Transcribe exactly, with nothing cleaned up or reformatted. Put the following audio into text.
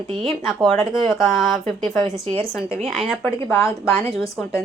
నా కోడలికి ఒక fifty five sixty years ఉంటవి. అయినప్పటికీ బాగా బాగానే చూసుకుంటుంది.